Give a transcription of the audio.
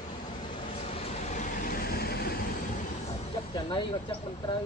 ចឹកចំណីក៏ចឹកមិនត្រូវ។